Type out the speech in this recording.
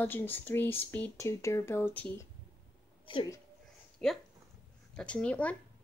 Intelligence 3, Speed 2, Durability 3. Yeah, that's a neat one.